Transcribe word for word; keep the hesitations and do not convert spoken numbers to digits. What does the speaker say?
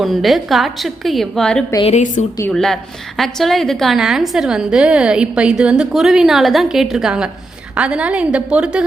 கொண்டு காற்றுக்கு எவ்வாறு பெயரை சூட்டியுள்ளார்? ஆக்சுவலாக இதுக்கான ஆன்சர் வந்து இப்போ இது வந்து குருவினால தான் கேட்டிருக்காங்க. அதனால் இந்த பொறுத்துக.